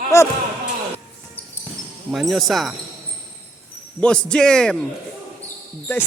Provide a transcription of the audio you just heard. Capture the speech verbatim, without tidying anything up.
Up. Manyosa. Boss Jim. The